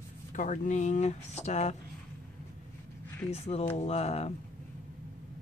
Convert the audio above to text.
Gardening stuff. These little